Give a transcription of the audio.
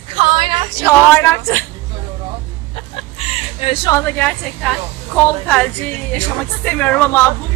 Kaynakça. Kaynakça. Şu anda gerçekten kol felci yaşamak istemiyorum ama bu